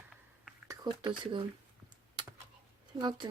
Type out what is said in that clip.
그것도 지금 생각 중.